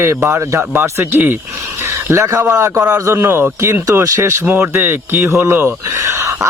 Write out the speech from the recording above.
Varsity লেখাপড়া করার জন্য, কিন্তু শেষ মুহূর্তে কি হলো?